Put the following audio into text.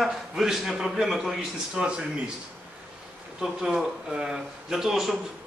Вирішення проблем екологічної ситуації в місті. Тобто для того, щоб